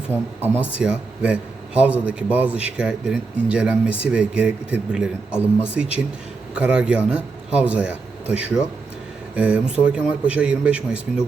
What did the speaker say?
Von Amasya ve Havza'daki bazı şikayetlerin incelenmesi ve gerekli tedbirlerin alınması için karargahını Havza'ya taşıyor. Mustafa Kemal Paşa 25 Mayıs